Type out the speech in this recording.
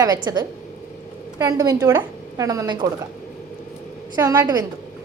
വെച്ചത്. 2 മിനിറ്റ് കൂടെ വേണമെന്നുണ്ടെങ്കിൽ കൊടുക്കാം. പക്ഷെ നന്നായിട്ട് വെന്തു.